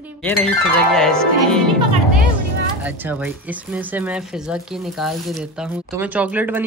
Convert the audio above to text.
ये रही फिजा की आइसक्रीम। अच्छा भाई, इसमें से मैं फिजा की निकाल के देता हूँ। तुम्हें चॉकलेट बनी।